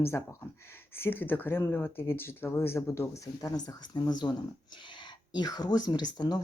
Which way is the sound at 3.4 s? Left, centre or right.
Left.